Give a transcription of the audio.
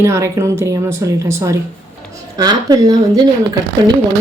அரைக்கணும்னு தெரியாமல் சொல்லிட்டேன், சாரி. ஆப்பிள்லாம் வந்து நான் கட் பண்ணி 1.